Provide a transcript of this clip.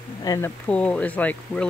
And the pool is like really